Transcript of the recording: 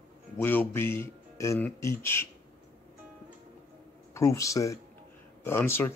Will be in each proof set. The uncirculated.